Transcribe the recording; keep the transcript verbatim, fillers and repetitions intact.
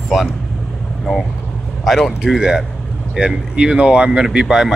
Fun. No, I don't do that. And even though I'm gonna be by my